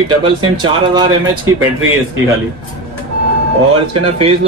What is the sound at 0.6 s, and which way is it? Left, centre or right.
Speech, centre.